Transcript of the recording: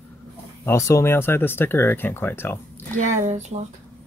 Also on the outside of the sticker, I can't quite tell. Yeah, it is, look.